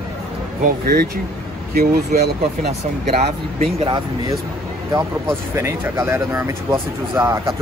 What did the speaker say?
Valverde, que eu uso ela com afinação grave, bem grave mesmo. Tem uma proposta diferente, a galera normalmente gosta de usar